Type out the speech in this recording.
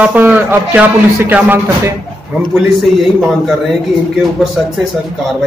आप क्या पुलिस से क्या मांग करते हैं? हम पुलिस से यही मांग कर रहे हैं कि इनके ऊपर सख्त से सख्त कार्रवाई।